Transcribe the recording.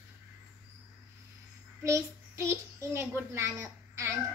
Please treat in a good manner and